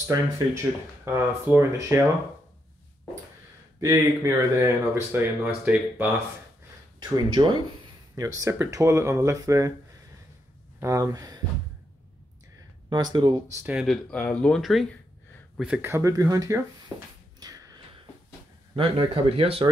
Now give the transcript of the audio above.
Stone featured floor in the shower. Big mirror there, and obviously a nice deep bath to enjoy. You got a separate toilet on the left there. Nice little standard laundry with a cupboard behind here. No, no cupboard here, sorry.